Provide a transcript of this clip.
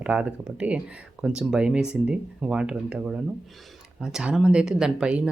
రాదు కాబట్టి కొంచెం భయం వేసింది వాటర్ అంతా కూడాను. చాలామంది అయితే దానిపైన.